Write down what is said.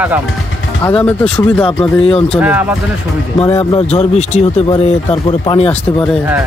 আগাম। আগামে তো সুবিধা আপনাদের এই অঞ্চলে। হ্যাঁ, আমার জন্য সুবিধা। মানে আপনার ঝড় বৃষ্টি হতে পারে, তারপরে পানি আসতে পারে। হ্যাঁ।